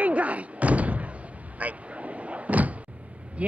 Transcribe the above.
はい。